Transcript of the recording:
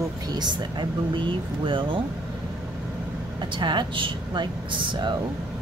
Piece that I believe will attach like so.